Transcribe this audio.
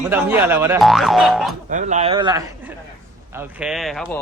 มันทำเหี้ยอะไรวะเนี่ย ไม่เป็นไรไม่เป็นไร โอเคครับผม